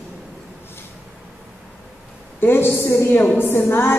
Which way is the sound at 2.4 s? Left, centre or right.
Left.